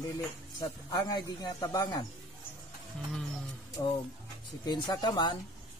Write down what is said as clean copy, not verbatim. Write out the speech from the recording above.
Dili sa angay gi nga tabangan. O si kinsa ka man.